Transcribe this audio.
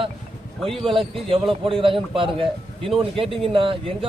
பொய் வழக்கு எவ்வளோ போடுகிறாங்கன்னு பாருங்க. இன்னொன்று கேட்டிங்கன்னா எங்க